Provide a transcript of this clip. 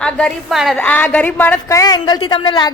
આ ગરીબ માણસ કયા એંગલથી તમને લાગે?